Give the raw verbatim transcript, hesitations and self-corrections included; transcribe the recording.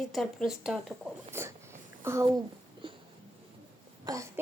Вітер просто такого. Голуб.